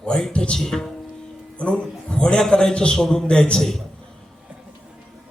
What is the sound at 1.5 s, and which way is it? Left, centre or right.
A man's voice, left.